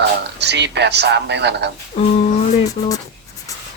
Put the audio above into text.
483ไปนั่นนะครับ อ๋อเลขรถ